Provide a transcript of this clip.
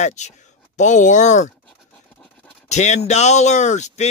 For $10,